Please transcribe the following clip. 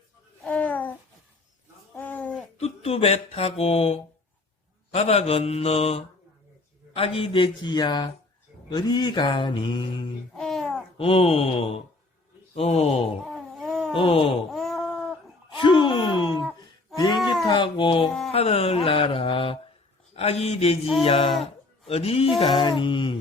뚜뚜배 타고 바다 건너 아기 돼지야 어디 가니? 어, 어, 어, 슝! 비행기 타고 하늘나라 아기 돼지야 어디 가니?